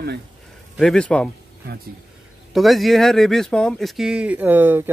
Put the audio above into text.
Rabies palm. हाँ जी। तो guys ये है रेबीज पाम। इसकी क्या